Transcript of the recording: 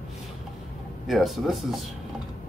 Yeah, so this is